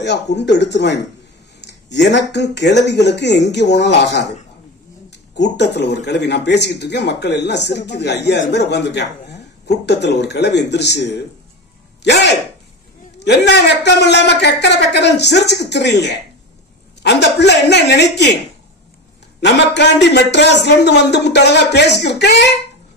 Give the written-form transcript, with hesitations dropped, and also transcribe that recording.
கொண்டு எடுத்துருவாங்க. எனக்கும் கிழவிகளுக்கும் எங்கே போனாலும் ஆகாது. கூட்டத்துல ஒரு கிழவி, நான் பேசிக்கிட்டு இருக்கேன், மக்கள் எல்லாம் சிரிக்குது, 5000 பேர் உட்காந்துருக்கான். கூட்டத்துல ஒரு கிழவி எந்திரிச்சு, ஏய் என்ன வெக்கம் இல்லாம கக்கற பக்கறன்னு சிரிச்சுக்கு திரியுங்க, அந்த பிள்ளை என்ன நினைக்கும், நமக்காண்டி மெட்ராஸ்ல இருந்து வந்து முட்டழகா பேசிக்கிருக்கு.